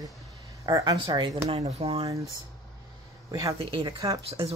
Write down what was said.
Or I'm sorry, the Nine of Wands. We have the Eight of Cups as